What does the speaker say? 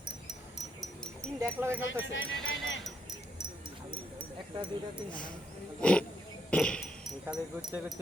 তিনটা এক লগে খেলতেছে, একটা দুইটা তিনটা। খালি ঘুরতে ঘুরতে।